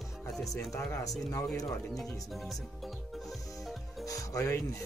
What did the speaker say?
Atesentai kasit ne okere ole nyigis mising. Ayoe nee?